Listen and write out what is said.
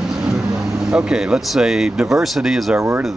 Okay, let's say diversity is our word of